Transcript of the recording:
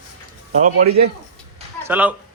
હવે પડી જાય. ચલો.